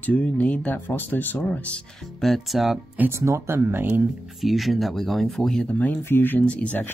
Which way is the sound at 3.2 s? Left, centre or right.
Right.